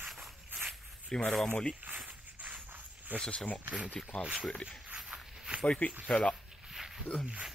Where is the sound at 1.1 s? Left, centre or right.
Centre.